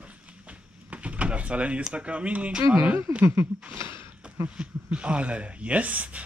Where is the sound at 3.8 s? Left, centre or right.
Right.